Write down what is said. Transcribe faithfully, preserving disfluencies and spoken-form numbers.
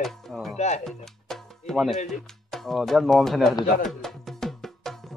অঁ, সমানে। অঁ, বিৰাট মৰম চেনেহ আছে দুটা।